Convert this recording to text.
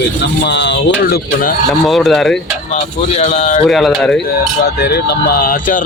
ನಮ್ಮ ಊರುಡುಪ್ಪುನ. ನಮ್ಮ ಊರುದಾರು. ನಮ್ಮ ಕೂರಿಯಾಳ. ಕೂರಿಯಾಳದಾರು. ನಮ್ಮ ಆಚಾರ.